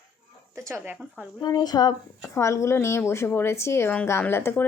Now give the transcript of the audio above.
তো চলো এখন ফলগুলো এখানে সব ফলগুলো নিয়ে বসে পড়েছি এবং গামলাতে করে।